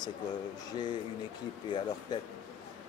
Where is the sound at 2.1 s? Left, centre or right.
Centre.